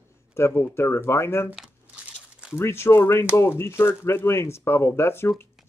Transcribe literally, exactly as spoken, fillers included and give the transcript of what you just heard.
Teuvo Teravainen. Retro Rainbow, Detroit Red Wings, Pavel Datsyuk.